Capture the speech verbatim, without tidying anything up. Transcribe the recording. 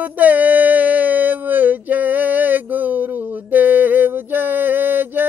जय गुरुदेव जय जय।